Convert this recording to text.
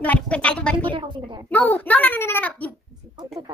No, no, no, no, no, no, no. You.